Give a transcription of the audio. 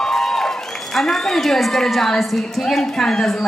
I'm not going to do as good a job as Tegan. Tegan kind of does it.